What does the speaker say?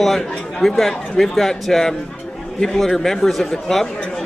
We've got people that are members of the club.